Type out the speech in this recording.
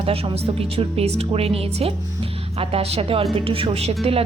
আদা সমস্ত কিছুর পেস্ট করে নিয়েছে, আর তার সাথে অল্প একটু সর্ষের তেল আর